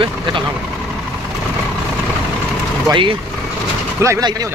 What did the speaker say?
फिर चलना भाई, खुलाई बनाई नहीं हो।